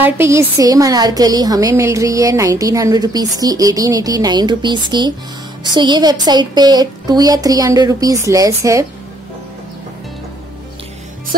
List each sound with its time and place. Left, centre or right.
0.0 s a woman's voice: centre